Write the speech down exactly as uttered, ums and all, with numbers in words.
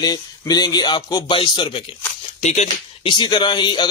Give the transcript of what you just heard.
मिलेंगे आपको बाईस सौ रुपए के, ठीक है जी। इसी तरह ही।